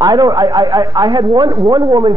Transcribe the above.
I had one woman.